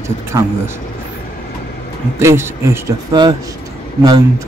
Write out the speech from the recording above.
Canvas. This is the first known